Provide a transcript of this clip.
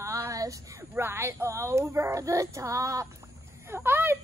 Right over the top. I